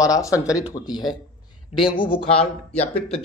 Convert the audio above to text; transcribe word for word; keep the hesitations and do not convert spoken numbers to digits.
संचरित होती है। डेंगू बुखार या पित्त।